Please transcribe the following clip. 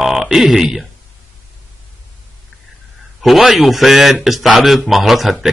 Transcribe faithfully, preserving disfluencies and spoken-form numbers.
إيه هي؟ هوا يوفان استعرضت مهاراتها.